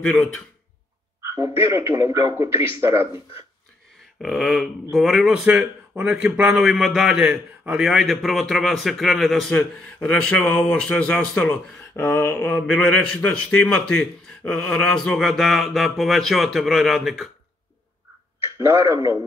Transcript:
Pirotu? U Pirotu negde oko 300 radnika. Govorilo se o nekim planovima dalje, ali ajde, prvo treba da se krene da se rešava ovo što je zastalo. Bilo je reči da ćete imati razloga da povećavate broj radnika. Naravno,